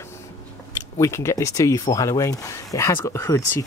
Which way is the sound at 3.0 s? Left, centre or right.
Left.